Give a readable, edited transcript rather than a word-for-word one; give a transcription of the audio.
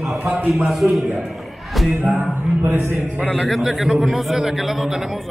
A Fátima Zúñiga de la presencia. Para la gente que no conoce, de aquel lado tenemos